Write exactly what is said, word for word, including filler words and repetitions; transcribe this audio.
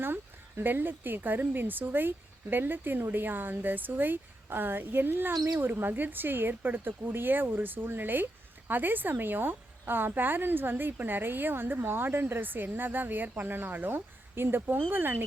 வெல்லத்தின் கரும்பின் சுவை, வெல்லத்தினுடைய அந்த சுவை எல்லாமே ஒரு மகிழ்ச்சியை ஏற்படுத்தக்கூடிய ஒரு சூழ்நிலை. அதே சமயம் பேரண்ட்ஸ் வந்து இப்போ நிறைய வந்து மாடர்ன் ட்ரெஸ் என்ன தான் வியர் பண்ணினாலும் இந்த பொங்கல் அன்னைக்கு.